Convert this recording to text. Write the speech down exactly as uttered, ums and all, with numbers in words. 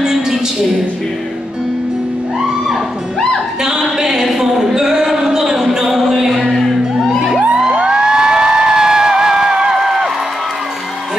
Empty chair. Not bad for a girl going nowhere.